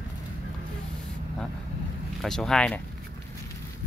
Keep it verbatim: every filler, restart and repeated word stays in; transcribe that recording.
Đó. Cái số hai này.